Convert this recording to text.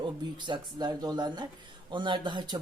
O büyük saksılarda olanlar. Onlar daha çabuk.